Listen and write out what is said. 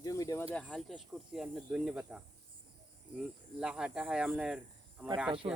জমিটার মধ্যে হাল চাষ করছি আপনার ধনিয়া পাতা লাহা টাহায় আপনার আমার 80।